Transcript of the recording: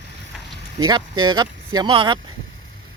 นี่ครับเจอครับเสียหม้อครับ